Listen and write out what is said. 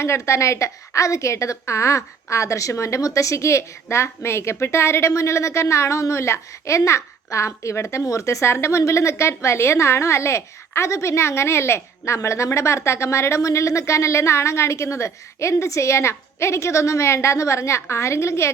കെടുത്താനായിട്ട്. അത് കേട്ടതും ആ ആദർശമോന്റെ മുത്തശ്ശിക്ക് ദാ മേക്കപ്പ് ഇട്ട് ആരുടെ മുന്നിൽ നിൽക്കാൻ നാണമൊന്നുമില്ല, എന്നാ ഇവിടുത്തെ മൂർത്തി സാറിന്റെ മുൻപിൽ നിൽക്കാൻ വലിയ നാണമല്ലേ? അത് പിന്നെ അങ്ങനെയല്ലേ, നമ്മൾ നമ്മുടെ ഭർത്താക്കന്മാരുടെ മുന്നിൽ നിൽക്കാനല്ലേ നാണം കാണിക്കുന്നത്. എന്ത് ചെയ്യാനാ, എനിക്കിതൊന്നും വേണ്ടാന്ന് പറഞ്ഞാൽ ആരെങ്കിലും.